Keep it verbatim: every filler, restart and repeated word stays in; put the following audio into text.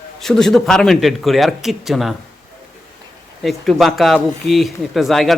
শুধু শুধু ফার্মেন্টেড করে আর কিচ্ছু না। একটু বাঁকা বুকি একটা জায়গা।